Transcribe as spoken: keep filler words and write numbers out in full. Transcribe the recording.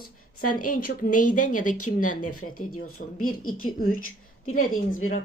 Sen en çok neyden ya da kimden nefret ediyorsun? bir, iki, üç. Dilediğiniz bir